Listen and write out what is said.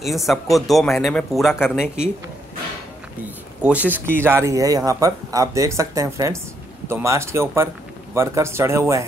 इन सबको 2 महीने में पूरा करने की कोशिश की जा रही है। यहाँ पर आप देख सकते हैं फ्रेंड्स, तो मास्ट के ऊपर वर्कर्स चढ़े हुए।